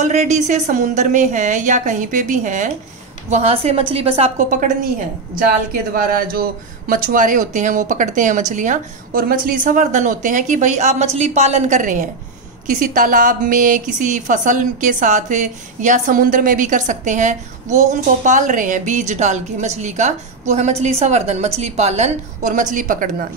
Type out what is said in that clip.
Already से समुद्र में है या कहीं पे भी है, वहाँ से मछली बस आपको पकड़नी है जाल के द्वारा। जो मछुआरे होते हैं वो पकड़ते हैं मछलियाँ। और मछली संवर्धन होते हैं कि भाई आप मछली पालन कर रहे हैं किसी तालाब में, किसी फसल के साथ या समुद्र में भी कर सकते हैं। वो उनको पाल रहे हैं बीज डाल के मछली का, वो है मछली संवर्धन, मछली पालन और मछली पकड़ना।